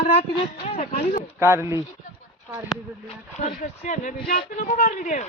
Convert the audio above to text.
रात्री सकाळी. कारली. कारली बिरली. जास्त नको कारली देव.